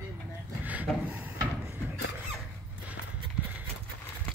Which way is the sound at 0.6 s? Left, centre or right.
Right.